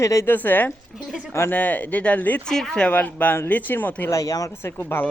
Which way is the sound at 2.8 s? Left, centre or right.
Left.